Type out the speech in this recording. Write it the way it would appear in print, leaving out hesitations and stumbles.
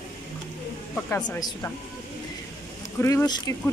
Показывай сюда. Крылышки.